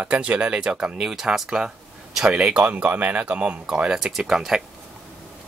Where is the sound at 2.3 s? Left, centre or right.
Right.